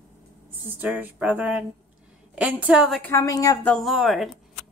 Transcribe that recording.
Sisters, brethren, until the coming of the Lord.